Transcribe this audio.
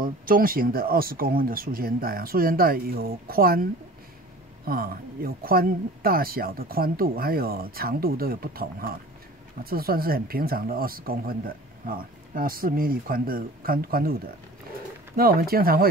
中型的20公分的束纤带啊，束纤带有宽啊，有宽大小的宽度，还有长度都有不同哈。啊，这算是很平常的20公分的啊，那4米宽度的。那我们经常会。